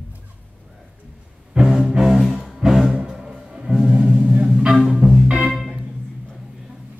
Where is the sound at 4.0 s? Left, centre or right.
Centre.